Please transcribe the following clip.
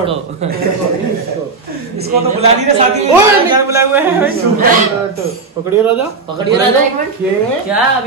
इसको तो बुला नहीं रहे, साथ ही में बुलाए हुए हैं। पकड़िए राजा, पकड़िए राजा एक मिनट। क्या?